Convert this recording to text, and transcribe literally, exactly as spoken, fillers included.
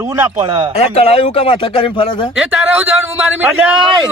ના પડે. અરે કળાઈ હું કામ માથા કરીને ફરે છે? એ તારે હું જવાનું, હું મારી મીટિંગ અલ્યા.